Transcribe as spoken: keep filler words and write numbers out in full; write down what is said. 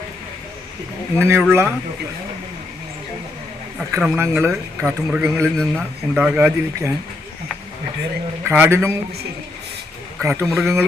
ഇങ്ങനെയുള്ള ആക്രമണങ്ങൾ കാട്ടുമൃഗങ്ങളിൽ നിന്ന് ഉണ്ടാകാതിരിക്കാൻ കാടിനും കാട്ടുമൃഗങ്ങൾ.